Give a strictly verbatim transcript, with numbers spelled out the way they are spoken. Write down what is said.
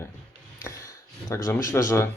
Także myślę, że